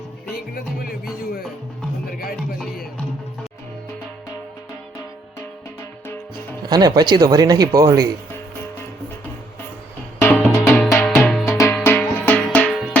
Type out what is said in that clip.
Pink નથી મળ્યું, બીજું હે અંદર ગાડીમાં લઈએ. અને પછી તો ભરી નાખી પહોળી.